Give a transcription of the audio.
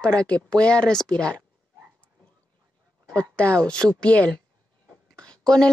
para que pueda respirar. Octavo, su piel. Con el